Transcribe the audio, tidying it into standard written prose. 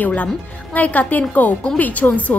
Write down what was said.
Nhiều lắm, ngay cả tiền cổ cũng bị chôn xuống.